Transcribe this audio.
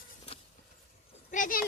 Present.